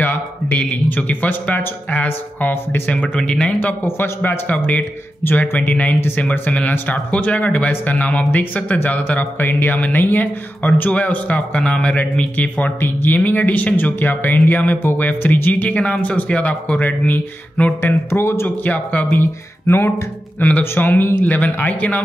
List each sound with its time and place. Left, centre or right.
0.5 s speech: left
3.2 s speech: centre
3.8 s speech: left
4.5 s speech: left
5.9 s speech: left
6.9 s speech: left
18.1 s speech: left
18.6 s speech: left
19.6 s speech: left
20.3 s speech: left